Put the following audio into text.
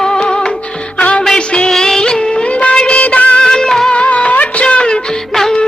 அவள் சேயின் வழிதான் மோட்சம் நம்.